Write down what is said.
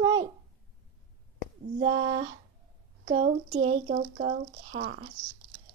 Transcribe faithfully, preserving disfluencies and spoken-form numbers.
Right. The Go Diego Go cast.